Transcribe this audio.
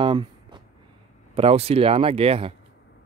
auxiliar na guerra.